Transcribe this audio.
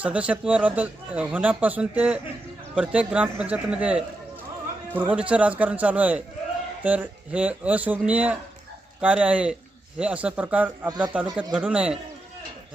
सदस्यत्व रद्द होण्यापासून ते प्रत्येक ग्रामपंचायतीमध्ये कुरघोडीचं राजकारण चालू आहे. तर हे अशोभनीय कार्य आहे. हे असा प्रकार आपल्या तालुक्यात घडू नये.